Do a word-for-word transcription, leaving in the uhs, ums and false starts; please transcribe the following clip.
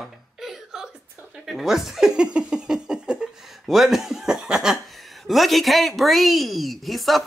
What's what? Look, he can't breathe. He's suffering.